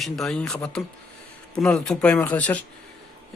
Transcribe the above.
Şimdi daha yeni kapattım. Bunları da toplayayım arkadaşlar.